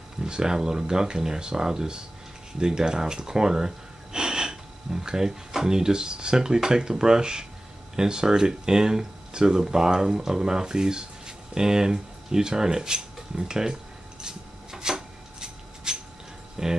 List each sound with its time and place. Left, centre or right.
0.2 s speech: centre
14.2 s rub: centre
16.6 s speech: centre